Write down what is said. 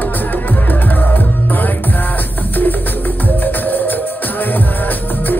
Like that. Like that.